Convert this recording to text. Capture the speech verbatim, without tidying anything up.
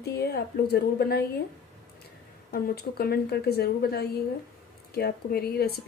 है, आप लोग ज़रूर बनाइए और मुझको कमेंट करके ज़रूर बताइएगा कि आपको मेरी रेसिपी।